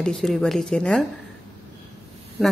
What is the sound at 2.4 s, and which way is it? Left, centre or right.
Speech, centre.